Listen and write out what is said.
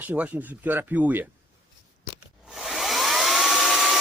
Właśnie szybciora piłuje.